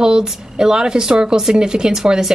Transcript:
Holds a lot of historical significance for this